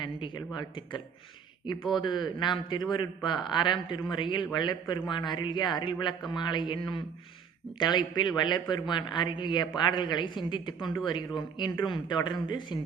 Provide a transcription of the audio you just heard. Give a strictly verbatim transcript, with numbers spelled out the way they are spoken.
நன்றிகள், வாழ்த்துக்கள். இப்போது நாம் திருவருட்பா ஆறாம் திருமுறையில் வள்ளற்பெருமான் அருளிய அருள் விளக்க மாலை என்னும் தலைப்பில் வள்ளற்பெருமான் அருளிய பாடல்களை சிந்தித்து கொண்டு வருகிறோம். இன்றும் தொடர்ந்து சிந்தி.